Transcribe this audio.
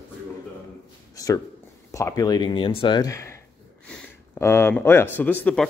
Start populating the inside. Oh yeah, so this is the buck.